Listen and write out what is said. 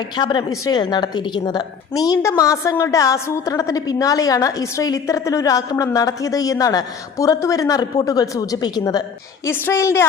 പ്രഖ്യാപനം ഇസ്രയേൽ നടത്തിയിരിക്കുന്നത്. നീണ്ട മാസങ്ങളുടെ ആസൂത്രണത്തിന് പിന്നാലെയാണ് ഇസ്രയേൽ ഇത്തരത്തിലൊരു ആക്രമണം നടത്തിയത് എന്നാണ് പുറത്തുവരുന്ന റിപ്പോർട്ടുകൾ സൂചിപ്പിക്കുന്നത്. ഇസ്രയേലിന്റെ